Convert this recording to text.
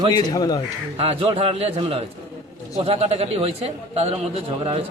নিয়ে ঝামেলা হয়েছে? হ্যাঁ, জল ঢালার নিয়ে ঝামেলা হয়েছে, কথা কাটাকাটি হয়েছে, তাদের মধ্যে ঝগড়া হয়েছে।